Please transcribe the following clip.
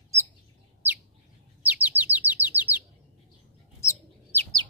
(no speech)